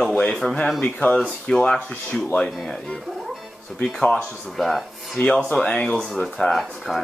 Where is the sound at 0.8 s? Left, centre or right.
Left.